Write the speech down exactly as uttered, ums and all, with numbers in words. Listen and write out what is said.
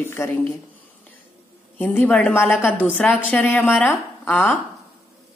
करेंगे। हिंदी वर्णमाला का दूसरा अक्षर है हमारा आ।